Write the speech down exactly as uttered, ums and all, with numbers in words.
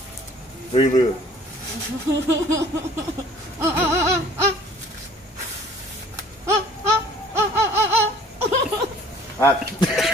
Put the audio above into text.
Really. Ah.